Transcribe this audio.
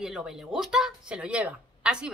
Alguien lo ve, le gusta, se lo lleva. Así.